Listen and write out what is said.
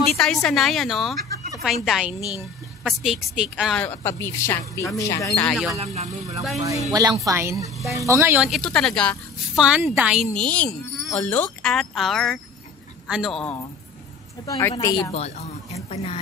Hindi tayo sanay, ano? Sa fine dining. Pa steak, steak, pa beef shank, beef shank Kami, dining tayo. Lang alam namin, walang fine. Walang fine. O ngayon, ito talaga, fun dining. O look at our, ano oh, Ito our table. Oh, empanada.